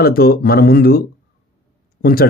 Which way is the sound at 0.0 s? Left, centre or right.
Left.